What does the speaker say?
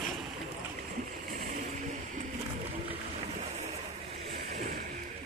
(no speech)